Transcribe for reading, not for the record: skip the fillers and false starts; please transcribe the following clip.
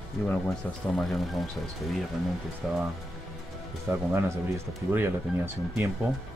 Y bueno, con estas tomas ya nos vamos a despedir. Realmente estaba con ganas de abrir esta figura, ya la tenía hace un tiempo.